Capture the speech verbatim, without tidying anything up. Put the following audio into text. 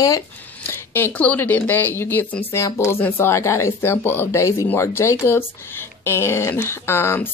Included in that, you get some samples, and so I got a sample of Daisy Marc Jacobs and um,